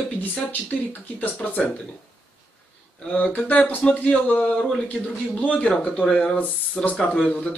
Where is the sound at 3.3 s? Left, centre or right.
Left.